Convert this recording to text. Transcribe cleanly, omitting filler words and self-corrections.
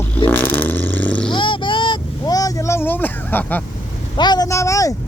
เบรกโอ้ยจะลงหลุมแล้ว ไปแล้วนะไป